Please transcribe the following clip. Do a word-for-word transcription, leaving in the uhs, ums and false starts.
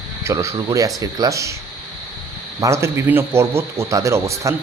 চলো শুরু করি আজকের ক্লাস। ভারতের বিভিন্ন পর্বত ও তাদের অবস্থান।